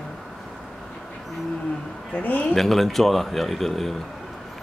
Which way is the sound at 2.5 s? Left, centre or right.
Centre.